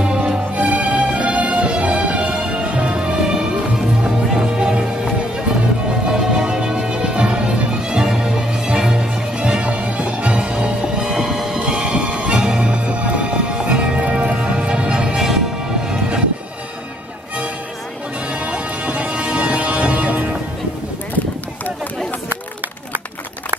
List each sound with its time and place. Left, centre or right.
0.0 s music: right
0.6 s music: right
6.0 s music: right
8.1 s music: centre
8.8 s music: right
11.1 s music: centre; by 15.1 s right
15.1 s music: centre
18.3 s music: right